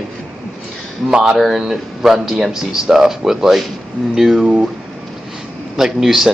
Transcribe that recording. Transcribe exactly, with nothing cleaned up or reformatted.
Modern Run D M C stuff with like new, like new synth.